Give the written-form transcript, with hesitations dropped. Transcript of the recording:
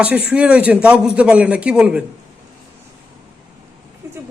পাশে শুয়ে রয়েছেন, তাও বুঝতে পারলেন না, কি বলবেন? কিছু।